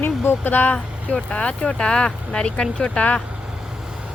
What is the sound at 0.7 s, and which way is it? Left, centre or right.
Speech, centre.